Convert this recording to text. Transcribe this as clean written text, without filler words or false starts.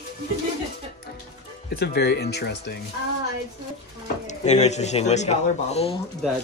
It's a very interesting. Oh, I'm so tired. Very interesting whiskey. $30 bottle that.